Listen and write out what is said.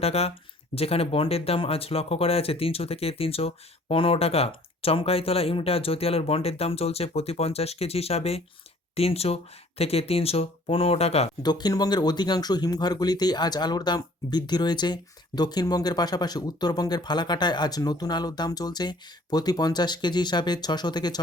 টাকা, যেখানে বন্ডের দাম আজ লক্ষ্য করা যাচ্ছে 300 থেকে 315 টাকা। চমকাইতলা ইউনিটে জ্যোতি আলুর বন্ডের দাম চলছে প্রতি 50 কেজি হিসাবে 300 থেকে 315 টাকা। দক্ষিণবঙ্গের অধিকাংশ হিমঘরগুলিতেই আজ আলুর দাম বৃদ্ধি রয়েছে। দক্ষিণবঙ্গের পাশাপাশি উত্তরবঙ্গের ফালাকাটায় আজ নতুন আলুর দাম চলছে প্রতি 50 কেজি হিসাবে 600 থেকে